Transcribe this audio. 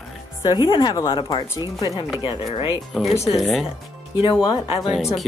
So he didn't have a lot of parts. You can put him together, right? Here's his. You know what? I learned something.